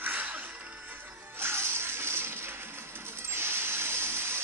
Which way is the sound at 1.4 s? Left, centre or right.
Right.